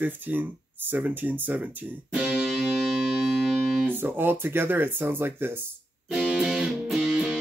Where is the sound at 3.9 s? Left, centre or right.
Right.